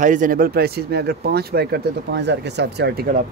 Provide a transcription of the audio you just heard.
High reasonable prices में अगर 5 bye करते हैं तो 5000 के हिसाब से आर्टिकल।